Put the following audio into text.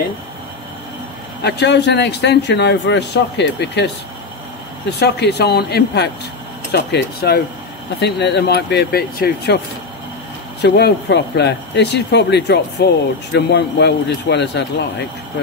I chose an extension over a socket because the sockets aren't impact sockets, so I think that they might be a bit too tough to weld properly. This is probably drop forged and won't weld as well as I'd like,